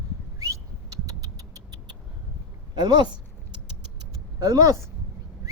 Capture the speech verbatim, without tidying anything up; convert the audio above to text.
Elmas. Elmas.